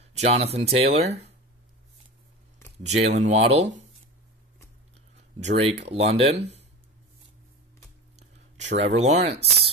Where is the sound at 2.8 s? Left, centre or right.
Right.